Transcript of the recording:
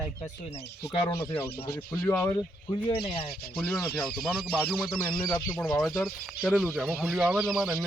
સાહેબ, કશું નહીં. સુકારો નથી આવતો. પછી ફૂલિયો આવે છે? ફૂલ્યો નહીં આવે સાહેબ. ફૂલિયો નથી આવતો. માનો કે બાજુમાં તમે અન્ય જાતનું પણ વાવેતર કરેલું છે, એમાં ફૂલિયો આવે છે તમારે અન્ય?